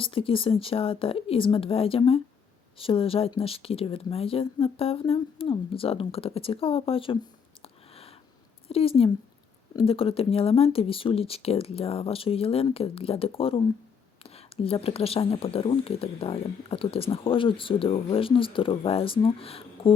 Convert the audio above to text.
Ось такі санчата із медведями, що лежать на шкірі ведмедя, напевне. Ну, задумка така цікава, бачу. Різні декоративні елементи, вісюлічки для вашої ялинки, для декору, для прикрашання подарунків і так далі. А тут я знаходжу цю дивовижну, здоровезну.